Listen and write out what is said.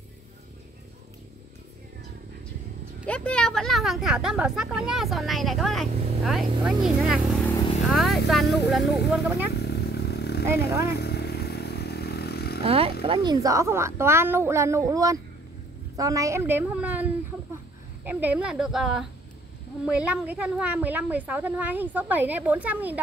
Tiếp theo vẫn là hoàng thảo tam bảo sắc các bác nhá. Giò này này các bác này. Đấy, các bác nhìn đây này. Đấy, toàn nụ là nụ luôn các bác nhá. Đây này các bác này. Đấy, các bác nhìn rõ không ạ? Toàn nụ là nụ luôn. Giò này em đếm hôm em đếm là được 15 cái thân hoa, 15 16 thân hoa. Hình số 7 này 400.000 đồng.